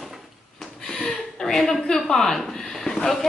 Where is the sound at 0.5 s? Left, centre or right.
Centre.